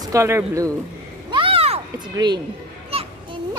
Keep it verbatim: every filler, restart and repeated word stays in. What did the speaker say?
It's color blue. No! It's green. No.